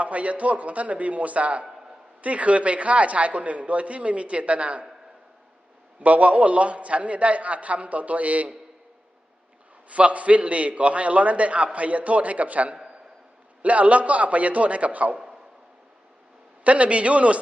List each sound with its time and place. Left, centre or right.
0.0 s a man's voice: right
6.0 s a man's voice: right
9.9 s a man's voice: right
12.7 s a sound: right
13.6 s a man's voice: right
16.6 s a man's voice: right